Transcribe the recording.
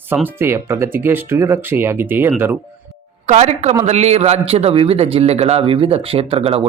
ಸಂಸ್ಥೆಯ ಪ್ರಗತಿಗೆ ಶ್ರೀರಕ್ಷೆಯಾಗಿದೆ ಎಂದರು. ಕಾರ್ಯಕ್ರಮದಲ್ಲಿ ರಾಜ್ಯದ ವಿವಿಧ ಜಿಲ್ಲೆಗಳ ವಿವಿಧ ಕ್ಷೇತ್ರಗಳ.